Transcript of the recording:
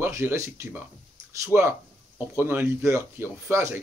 Gérer ces climats. Soit en prenant un leader qui est en phase avec